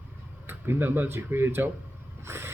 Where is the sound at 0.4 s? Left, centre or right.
Right.